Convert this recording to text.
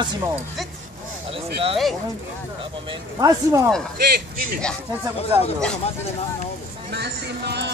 Massimo! Massimo! Senza guinzaglio. Massimo.